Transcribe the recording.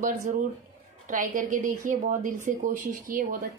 बार ज़रूर ट्राई करके देखिए, बहुत दिल से कोशिश की है, बहुत।